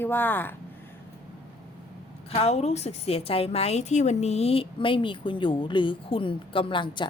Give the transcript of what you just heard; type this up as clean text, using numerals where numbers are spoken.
ว่า เขารู้สึกเสียใจไหมที่วันนี้ไม่มีคุณอยู่หรือคุณกำลังจะ